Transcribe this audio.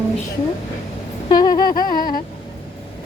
Shoe.